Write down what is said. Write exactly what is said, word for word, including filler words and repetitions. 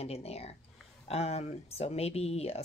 In there. Um, so maybe a